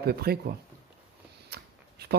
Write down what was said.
À peu près, quoi. Je pense.